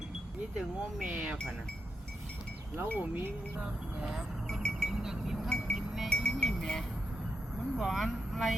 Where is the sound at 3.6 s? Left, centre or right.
Centre.